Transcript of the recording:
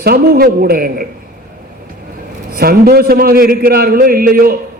சமூக ஊடகங்கள் சந்தோஷமாக இருக்கிறார்களோ இல்லையோ.